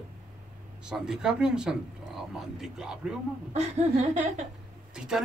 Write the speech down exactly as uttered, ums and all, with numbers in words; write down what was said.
San DiCaprio musan? Man DiCaprioman. Titanik.